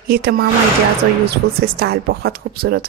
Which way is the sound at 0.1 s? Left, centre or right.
Right.